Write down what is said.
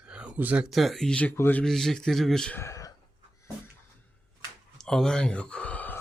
Uzakta yiyecek bulabilecekleri bir alan yok.